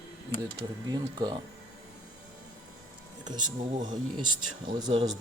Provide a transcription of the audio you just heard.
Де турбінка? Якась волога є, але зараз.